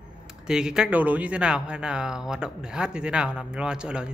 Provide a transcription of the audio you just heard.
Thì cái cách đấu nối như thế nào hay là hoạt động để hát như thế nào, làm loa trợ lời như.